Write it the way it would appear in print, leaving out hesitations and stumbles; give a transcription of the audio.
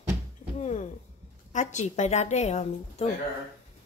Ừ. Á chỉ phải ra đây hả mình tu.